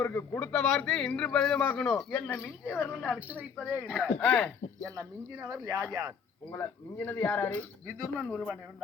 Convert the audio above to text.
கொடுத்த வார்த்தையை இன்று பலிதமாக்கணும். என்னை மிஞ்சியவர்கள் நான் விட்டு வைப்பதே இல்லை. என்னை மிஞ்சினவர் யார் யார்? உங்களை மிஞ்சினது யார் யாரு? விதுர்ணன் ஒருவன் இருந்தான்.